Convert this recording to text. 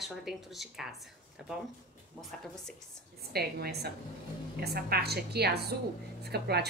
Cachorra dentro de casa, tá bom? Vou mostrar pra vocês. Vocês pegam essa parte aqui azul, fica pro lado de